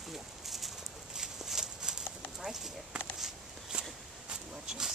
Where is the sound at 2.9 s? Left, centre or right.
Centre.